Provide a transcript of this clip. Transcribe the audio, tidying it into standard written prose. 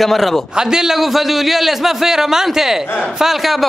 Lagama rabo. Haddii lagu faduuliyo leesma fiiro maante faalkaaba.